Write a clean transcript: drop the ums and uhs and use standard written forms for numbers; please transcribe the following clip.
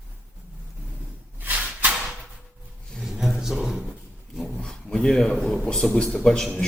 Зняти з розгляду. Ну, моє особисте бачення,